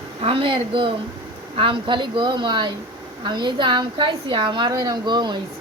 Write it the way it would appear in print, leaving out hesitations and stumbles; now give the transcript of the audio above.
আমের গম, আম খালি গম হয়। আমি এই যে আম খাইছি, আমারও এরকম গম হয়েছে।